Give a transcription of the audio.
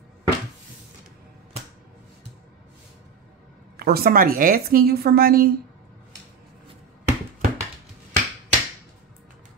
Or somebody asking you for money.